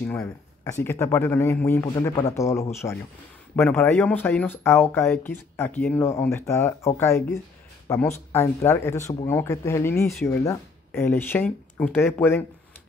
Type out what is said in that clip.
Así que esta parte también es muy importante para todos los usuarios. Bueno, para ello vamos a irnos a OKX. Aquí en donde está OKX, vamos a entrar. Supongamos que este es el inicio, ¿verdad? El exchange. Ustedes pueden